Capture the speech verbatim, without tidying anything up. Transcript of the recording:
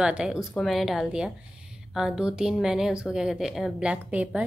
आता है उसको मैंने डाल दिया। आ, दो तीन मैंने उसको क्या कहते हैं ब्लैक पेपर।